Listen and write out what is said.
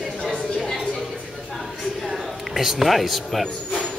It's nice, but